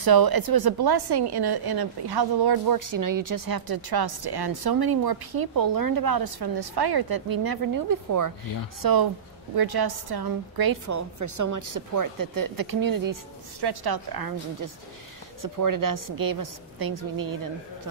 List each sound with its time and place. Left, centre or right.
0.0 s a woman's voice: right